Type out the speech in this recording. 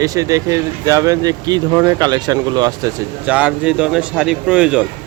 এসে দেখে যাবেন যে কি ধরনের কালেকশানগুলো আসতেছে, যার যে ধরনের শাড়ি প্রয়োজন।